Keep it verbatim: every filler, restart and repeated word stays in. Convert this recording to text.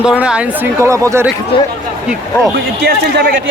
ধরনের আইন শৃঙ্খলা বজায় রেখেছে কি ও। টিয়ার যাবে।